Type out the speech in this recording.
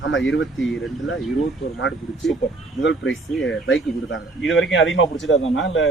ஆமா, 22ல 21 மாடு பிடிச்சி சூப்பர். முதல் பிரைஸ் பைக்கு கொடுத்தாங்க. இது வரைக்கும் அதிகமா பிடிச்சதா தானா இல்ல?